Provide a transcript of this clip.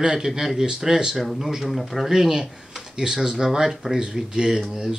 Энергии стресса в нужном направлении и создавать произведение.